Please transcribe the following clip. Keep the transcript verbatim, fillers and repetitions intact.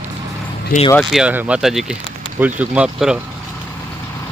Fee વાગતી આવે, માતાજી કે ભૂલ ચૂક માફ કરો.